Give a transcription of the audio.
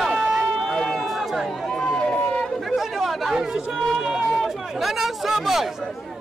I want to tell everybody, those of you who are yet to vote, Nana Soboy.